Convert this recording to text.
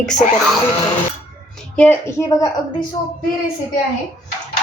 Mix करून घ्यायचं. ही बघा, अगदी सोपी रेसिपी आहे.